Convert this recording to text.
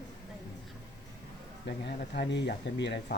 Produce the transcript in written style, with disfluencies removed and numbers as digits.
อะไรอย่างเงี้ยค่ะ เป็นไงฮะแล้วท้ายนี้อยากจะมีอะไรฝาก